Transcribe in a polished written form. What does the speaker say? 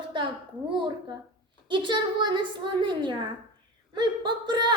Жовта курка і червоне слоненя. Ми по